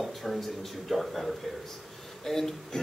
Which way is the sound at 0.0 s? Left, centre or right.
Centre.